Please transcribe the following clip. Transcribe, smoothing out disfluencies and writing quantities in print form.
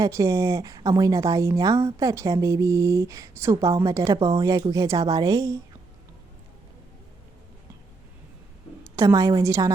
ဖြင့်အမွှေးနံ့သာရည်များပက်ဖြန်းပေးပြီးစုပေါင်းမှတ်တမ်းပုံရိုက်ကူးခဲ့ကြပါတယ်။ကျန်းမာရေးဝန်ကြီးဌာန။